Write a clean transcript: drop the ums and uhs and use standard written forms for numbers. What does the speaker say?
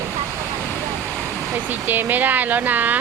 ไปซีเจไม่ได้แล้วนะ